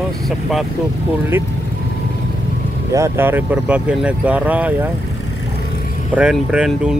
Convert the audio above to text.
Sepatu kulit ya dari berbagai negara ya, brand-brand